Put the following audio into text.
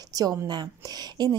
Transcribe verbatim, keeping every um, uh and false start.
темная. И